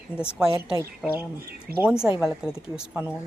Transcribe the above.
இந்த square type bonsai வளர்க்குறதுக்கு use பண்ணுவோம்.